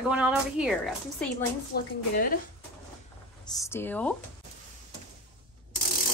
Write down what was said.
Going on over here, got some seedlings looking good still.